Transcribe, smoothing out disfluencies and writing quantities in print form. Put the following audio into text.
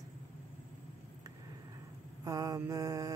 Amen.